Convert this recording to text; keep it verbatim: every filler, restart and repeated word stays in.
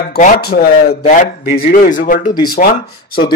Got uh, that V zero is equal to this one. So